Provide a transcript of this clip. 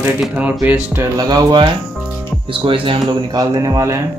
Already thermal paste लगा हुआ है, इसको ऐसे हम लोग निकाल देने वाले हैं।